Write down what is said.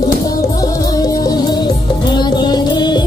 बुलावा आया है। माता ने।